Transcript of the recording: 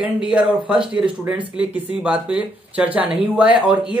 Second year और first year students के लिए किसी भी बात पे चर्चा नहीं हुआ है। और ये